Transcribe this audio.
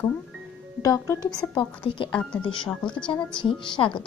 Doctor টিপসের পক্ষ থেকে আপনাদের সকলকে জানাচ্ছি স্বাগত।